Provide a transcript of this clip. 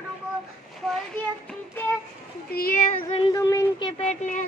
को खोल दिया क्योंकि ये गंदम इनके पेट में।